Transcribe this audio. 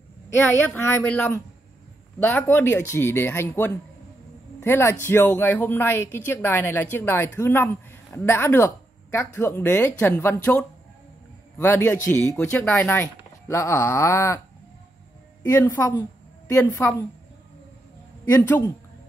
ES25 đã có địa chỉ để hành quân. Thế là chiều ngày hôm nay cái chiếc đài này là chiếc đài thứ 5 đã được các thượng đế Trần Văn Chốt. Và địa chỉ của chiếc đài này là ở Yên Phong, Tiên Phong, Yên Trung.